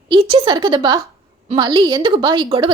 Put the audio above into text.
ఇచ్చేశారు కదా బా, మళ్ళీ ఎందుకు బా ఈ గొడవ?